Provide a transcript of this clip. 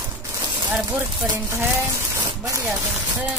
और brush print है, बढ़िया सूट है।